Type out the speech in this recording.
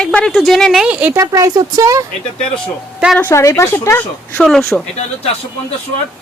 একবার একটু জেনে নেই, এটা প্রাইস হচ্ছে এটা 1300। 1300, আর এই পাশেরটা 1600। এটা হলো 450 ওয়াট।